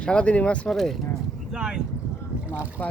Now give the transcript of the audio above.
সারাদিনই মাছ মারে? যাই। মাছ।